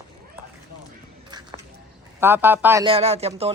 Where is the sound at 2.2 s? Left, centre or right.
Centre.